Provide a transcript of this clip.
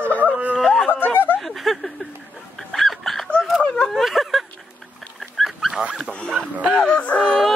아, 너무 좋아.